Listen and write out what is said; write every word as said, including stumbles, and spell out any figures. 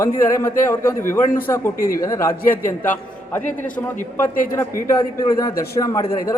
ಬಂದಿದ್ದಾರೆ. ಮತ್ತೆ ಅವ್ರಿಗೆ ಒಂದು ವಿವರಣೆ ಸಹ ಕೊಟ್ಟಿದ್ದೀವಿ, ಅಂದರೆ ರಾಜ್ಯಾದ್ಯಂತ. ಅದೇ ರೀತಿ ಸುಮಾರು ಒಂದು ಇಪ್ಪತ್ತೈದು ಜನ ಪೀಠಾಧಿಪತಿಗಳು ಇದನ್ನು ದರ್ಶನ ಮಾಡಿದ್ದಾರೆ. ಇದರ.